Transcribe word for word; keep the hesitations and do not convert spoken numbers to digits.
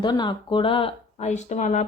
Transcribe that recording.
నాకు కూడా ఆ ఇష్టం అలా.